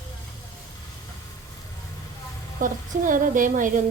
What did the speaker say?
കുറച്ച് നേരം ഇതേമാതിരി ഒന്ന്.